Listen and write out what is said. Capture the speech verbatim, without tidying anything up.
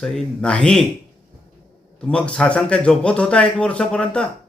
सही नाही, तर मग शासन काय झोपत होता एक वर्षापर्यंत?